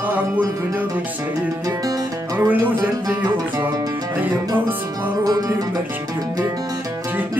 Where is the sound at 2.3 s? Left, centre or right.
Right.